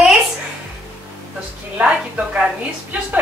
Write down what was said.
Το σκυλάκι το κανείς, ποιος το